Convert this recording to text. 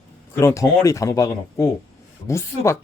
그런 덩어리 단호박은 없고 무스밖에.